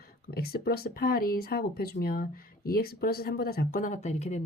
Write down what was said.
그럼 x 플러스 8이 4 곱해주면 2x 플러스 3보다 작거나 같다 이렇게.